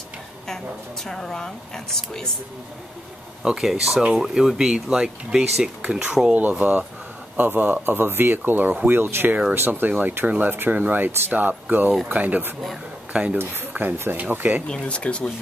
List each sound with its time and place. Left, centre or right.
1.0 s speech: centre
3.4 s speech: centre
13.4 s speech: right
14.7 s speech: centre